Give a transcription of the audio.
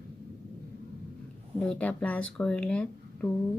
দুইটা প্লাছ কৰিলে 2।